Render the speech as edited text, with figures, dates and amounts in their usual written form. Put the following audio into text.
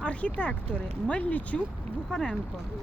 Архітектори Мельничук, Бухаренко.